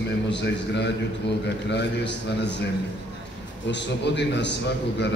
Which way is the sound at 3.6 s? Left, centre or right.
Left.